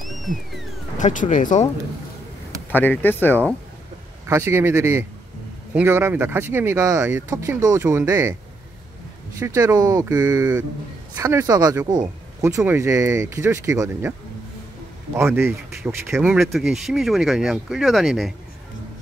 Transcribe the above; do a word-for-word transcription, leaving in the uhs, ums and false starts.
탈출을 해서 다리를 뗐어요. 가시개미들이 공격을 합니다. 가시개미가 턱힘도 좋은데 실제로 그 산을 쏴가지고 곤충을 이제 기절시키거든요. 아, 근데 역시 괴물 메뚜기 힘이 좋으니까 그냥 끌려다니네.